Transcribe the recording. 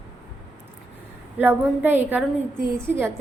লবণটা এই কারণে দিয়েছি যাতে